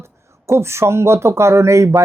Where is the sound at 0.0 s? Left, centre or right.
Right.